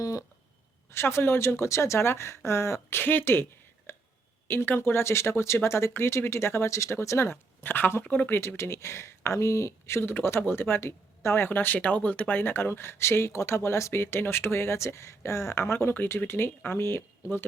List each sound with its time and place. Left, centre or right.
0.0 s a sound: left
0.9 s speech: left
3.9 s a sound: left
4.4 s speech: left
8.4 s speech: left
11.8 s speech: centre